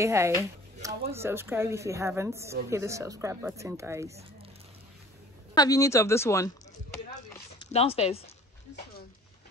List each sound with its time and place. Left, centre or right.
0.0 s speech: centre
5.6 s speech: centre
7.3 s zipper: centre